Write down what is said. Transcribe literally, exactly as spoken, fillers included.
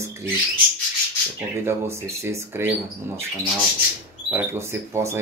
Inscrito, eu convido a você se inscreva no nosso canal para que você possa.